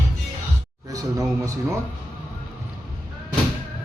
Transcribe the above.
Special નવું machine હો.